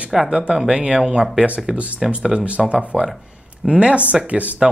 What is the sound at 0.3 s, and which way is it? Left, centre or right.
Speech, right.